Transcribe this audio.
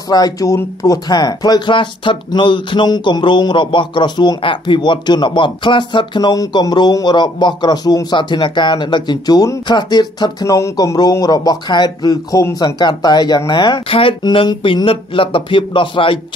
ស្រាយជូន ព្រោះថាផ្លូវខ្លះស្ថិតនៅក្នុងគម្រោងរបស់ក្រសួងអភិវឌ្ឍជនបទ ខ្លះស្ថិតក្នុងគម្រោងរបស់ក្រសួងសាធារណការនិងដឹកជញ្ជូន ខ្លះទៀតស្ថិតក្នុងគម្រោងរបស់ខេត្តឬឃុំសង្កាត់។ តែយ៉ាងណា ខេត្តនឹងពិនិត្យលទ្ធភាពដោះស្រាយ។